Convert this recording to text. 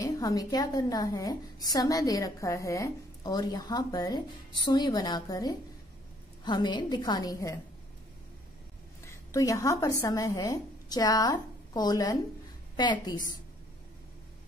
हमें क्या करना है, समय दे रखा है और यहाँ पर सुई बनाकर हमें दिखानी है। तो यहाँ पर समय है 4:35।